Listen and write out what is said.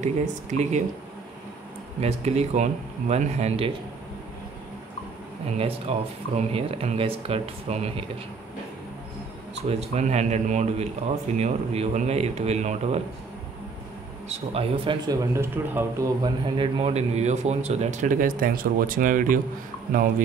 Guys, click here, guys, click on one-handed and guys off from here, and guys cut from here. So it's one-handed mode will off in your Vivo phone, guys, it will not work. So I hope friends you have understood how to off one-handed mode in Vivo phone. So that's it guys, thanks for watching my video. Now we